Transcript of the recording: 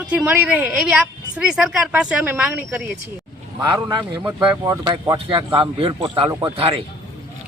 મળી રહે એવી આપ શ્રી સરકાર પાસે અમે માંગણી કરીએ છીએ. મારું નામ હિંમતભાઈ પોટભાઈ કોઠિયા, ગામ વીરપુર, તાલુકો ધારી.